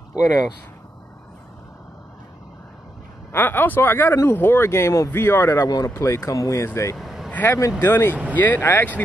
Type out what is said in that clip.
What else? I got a new horror game on VR that I want to play come Wednesday. Haven't done it yet. I actually